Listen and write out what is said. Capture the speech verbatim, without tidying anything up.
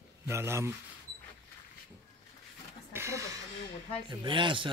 Dar l-am... Asta trebuie să le ud. Hai să-i Trebuia să.